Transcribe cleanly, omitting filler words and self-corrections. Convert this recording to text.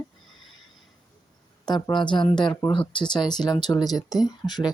তারপর আজান দেওয়ার পর হচ্ছে চাইছিলাম চলে যেতে, আসলে।